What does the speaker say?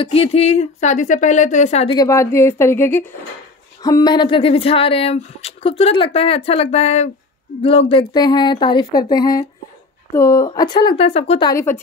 की थी शादी से पहले, तो ये शादी के बाद ये इस तरीके की हम मेहनत करके बिछा रहे हैं। खूबसूरत लगता है, अच्छा लगता है, लोग देखते हैं, तारीफ़ करते हैं तो अच्छा लगता है, सबको तारीफ़ अच्छी।